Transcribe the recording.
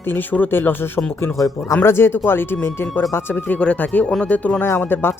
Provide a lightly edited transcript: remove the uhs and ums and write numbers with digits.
তিনি শুরুতেই লসের সম্মুখীন হয়ে পড়েন। আমরা যেহেতু কোয়ালিটি মেনটেন করে বাচ্চা বিক্রি করে থাকি, অন্যদের তুলনায় আমাদের বাচ্চা